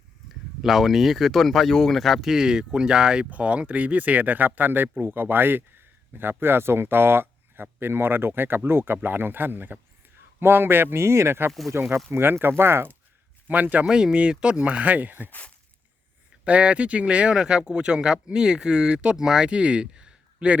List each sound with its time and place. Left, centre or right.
0.6 s speech: centre; by 13.0 s right
13.5 s speech: right
13.8 s speech: centre; by 15.3 s right
15.3 s speech: left
16.4 s speech: centre